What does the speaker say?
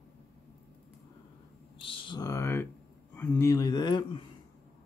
So we're nearly there.